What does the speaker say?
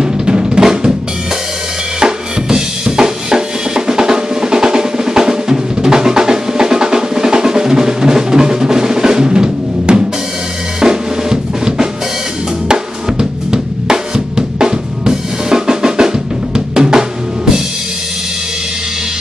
(no speech)